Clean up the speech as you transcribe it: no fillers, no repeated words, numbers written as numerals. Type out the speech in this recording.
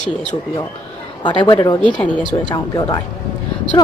ရှိတယ်ဆိုပြီးတော့ တိုက်ပွဲတော်တော်ပြင်းထန်နေတယ်ဆိုတဲ့အကြောင်းကိုပြောသွားတယ်။ ဆိုတော့။